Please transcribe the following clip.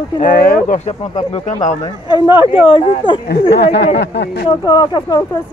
É, eu gosto de aprontar pro meu canal, né? É nós dois, então. Eu coloco as coisas.